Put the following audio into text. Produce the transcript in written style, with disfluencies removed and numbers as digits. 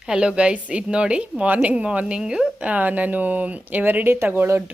Hello guys, ಇದು ನೋಡಿ, morning morning ನಾನು ಎವರಿಡೇ ತಗೊಳ್ಳೋ.